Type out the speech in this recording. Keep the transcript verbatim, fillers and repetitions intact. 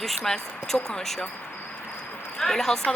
Düşmez. Çok konuşuyor. Böyle halı sahada.